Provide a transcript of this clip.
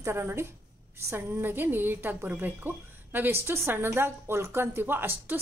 ಈ ಥರ ನೋಡಿ ಸಣ್ಣಗೆ ನೀಟಾಗಿ ಬರಬೇಕು. ನಾವು ಎಷ್ಟು ಸಣ್ಣದಾಗಿ ಹೊಲ್ಕೊಂತೀವೋ ಅಷ್ಟು.